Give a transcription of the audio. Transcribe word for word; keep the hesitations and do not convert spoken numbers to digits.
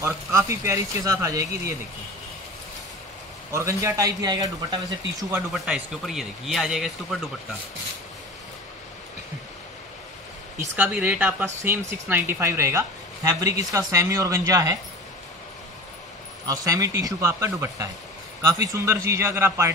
और काफी प्यारी इसके साथ आ जाएगी। ये देखिए ऑर्गेंजा टाइप ही आएगा दुपट्टा, वैसे टिश्यू का दुपट्टा इसके ऊपर। ये देखिए ये आ जाएगा इसके ऊपर दुपट्टा। इसका भी रेट आपका same six ninety five रहेगा। फैब्रिक इसका सेमी ऑर्गेंजा है और सेमी टिश्यू का आपका दुपट्टा है। काफी सुंदर चीज है, अगर आप पार्टी।